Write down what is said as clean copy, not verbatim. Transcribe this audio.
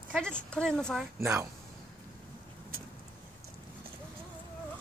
Can I just put it in the fire? No.